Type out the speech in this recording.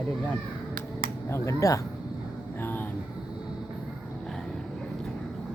Idol, yan. Ang ganda. Yan. Yan.